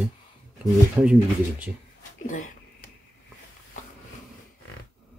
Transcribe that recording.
그럼 여기 36이 되겠지. 네.